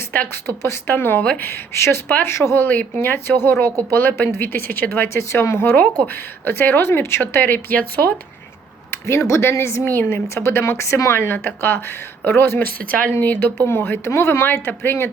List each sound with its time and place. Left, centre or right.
0.4 s speech: left
2.6 s speech: left
3.7 s speech: right
3.9 s speech: left
8.9 s speech: left
9.9 s speech: left
10.2 s speech: left